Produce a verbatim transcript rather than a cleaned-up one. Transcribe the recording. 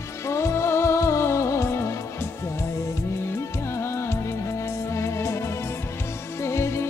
ओ क्या यही प्यार है तेरी।